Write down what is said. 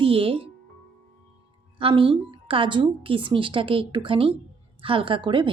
দিয়ে আমি কাজু কিশমিশটাকে একটুখানি হালকা করে।